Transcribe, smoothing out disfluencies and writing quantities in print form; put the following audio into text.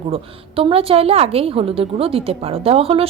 গুঁড়ো। তোমরা চাইলে আগেই হলুদের গুঁড়ো দিতে পারো। দেওয়া হলো।